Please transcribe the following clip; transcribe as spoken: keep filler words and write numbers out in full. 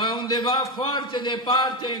Undeva foarte departe.